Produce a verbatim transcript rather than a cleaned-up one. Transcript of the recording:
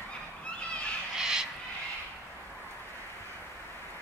(no speech)